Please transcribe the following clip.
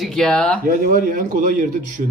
Ya. Yani var ya en kolay yerde düşüyor.